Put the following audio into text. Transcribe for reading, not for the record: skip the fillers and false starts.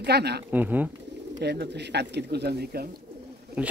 Zamykana. No to siatki tylko zamykam.